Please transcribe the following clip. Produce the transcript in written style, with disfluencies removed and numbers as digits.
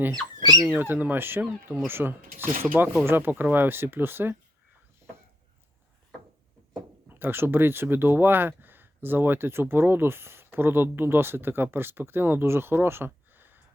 Порівнювати нема з чим, тому що ця собака вже покриває всі плюси. Так що беріть собі до уваги, заводьте цю породу. Порода досить така перспективна, дуже хороша.